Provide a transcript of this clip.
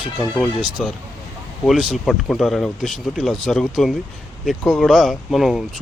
Control చేస్తారు, పోలీసులు పట్టుకుంటారనే ఉద్దేశంతో ఇలా జరుగుతుంది. ఎక్కువ కూడా మనం.